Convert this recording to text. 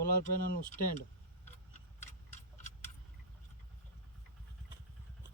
Solar પેનલનું stand.